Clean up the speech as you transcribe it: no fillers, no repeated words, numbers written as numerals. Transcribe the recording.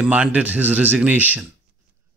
Demanded his resignation.